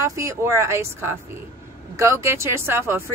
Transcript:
Coffee or an iced coffee. Go get yourself a free.